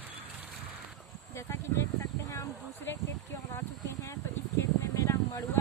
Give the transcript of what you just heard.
जैसा कि देख सकते हैं हम दूसरे खेत की ओर आ चुके हैं। तो इस खेत में मेरा मड़ुआ।